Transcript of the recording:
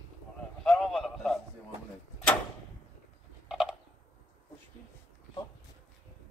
بفرما بالا، بفرما. عزیزی، قربونت. خوشگل. خب.